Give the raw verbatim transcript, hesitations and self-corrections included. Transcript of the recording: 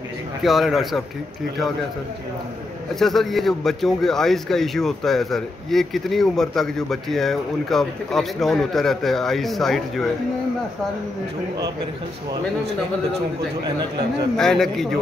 क्या हाल है डॉक्टर साहब? ठीक ठीक ठाक है सर। अच्छा सर, ये जो बच्चों के आइज़ का इशू होता है सर, ये कितनी उम्र तक जो बच्चे हैं उनका अप्स डाउन होता रहता है आई साइट जो है? जो आप मेरे ख्याल सवाल पूछ रहे हैं, बच्चों को जो ऐनक लग जाती है। ऐनक की जो।